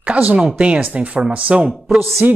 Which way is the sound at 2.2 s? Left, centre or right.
Right.